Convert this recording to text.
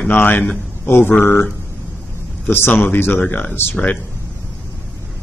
9 over the sum of these other guys, right?